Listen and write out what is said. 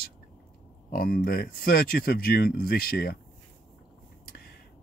On the 30th of June this year.